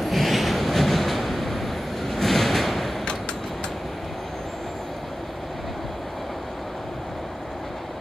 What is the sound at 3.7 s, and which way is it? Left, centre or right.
Vehicle, centre.